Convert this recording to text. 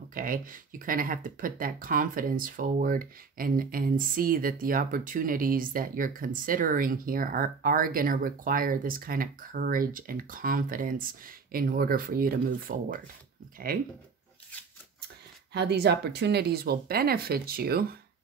Okay, you kind of have to put that confidence forward and see that the opportunities that you're considering here are going to require this kind of courage and confidence in order for you to move forward. Okay, how these opportunities will benefit you.